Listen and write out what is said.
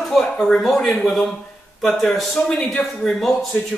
Put a remote in with them, but there are so many different remotes that you